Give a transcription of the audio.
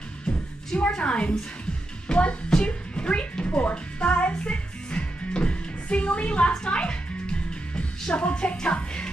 Two more times. 1, 2, 3, 4, 5, 6. Single knee last time. Shuffle, tick tock.